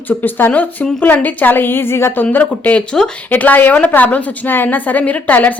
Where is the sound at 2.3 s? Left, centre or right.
Centre.